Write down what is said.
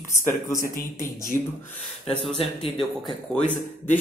Espero que você tenha entendido, né? Se você não entendeu qualquer coisa, deixa